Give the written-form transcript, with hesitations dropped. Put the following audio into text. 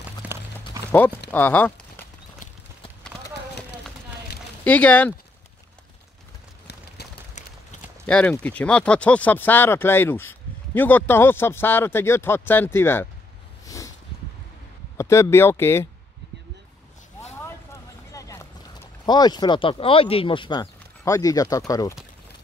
Hopp, aha. Igen. Gyerünk, kicsim, adhatsz hosszabb szárat, Lejlus. Nyugodtan hosszabb szárat egy 5-6 centivel. A többi oké. Hajtsd fel a takarót. Hagyd így most már. Hagyd így a takarót.